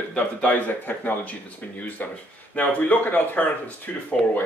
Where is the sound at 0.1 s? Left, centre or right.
Left.